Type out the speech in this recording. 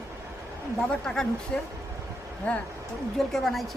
বাবার টাকা ঢুকছে, হ্যাঁ, তো উজ্জ্বলকে বানাইছি।